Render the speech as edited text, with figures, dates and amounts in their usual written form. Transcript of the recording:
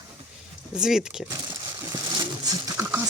Звідки? Це така.